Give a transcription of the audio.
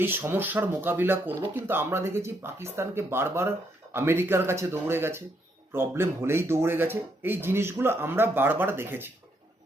এই সমস্যার মোকাবিলা করব। কিন্তু আমরা দেখেছি পাকিস্তানকে বারবার আমেরিকার কাছে দৌড়ে গেছে, প্রবলেম হলেই দৌড়ে গেছে। এই জিনিসগুলো আমরা বারবার দেখেছি।